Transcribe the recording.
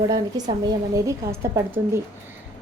సమయం అనేది కాస్త పడుతుంది.